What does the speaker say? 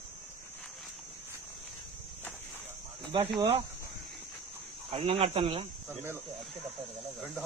ಬಾಸಿವು ಕಣ್ಣಂಗೆ ಆಡ್ತಾನಲ್ಲ.